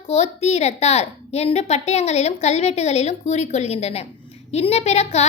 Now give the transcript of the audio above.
கோத்திரத்தார் என்று பட்டயங்களிலும் கல்வெட்டுகளிலும் கூறிக்கொள்கின்றன. இன்ன பிற.